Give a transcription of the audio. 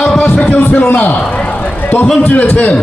পাশে কেউ ছিল না, তখন চিনেছেন।